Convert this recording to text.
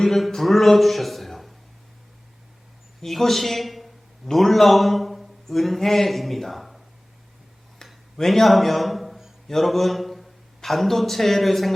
우리를 불러주셨어요. 이것이 놀라운 은혜입니다. 왜냐하면 여러분, 반도체를